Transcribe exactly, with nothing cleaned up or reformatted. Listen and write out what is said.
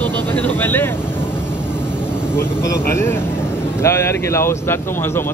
होता था तो पहले। गोलगप्पा तो खा ले। लाओ यार खिलाओ उस्ताद, तुम हंसो मत।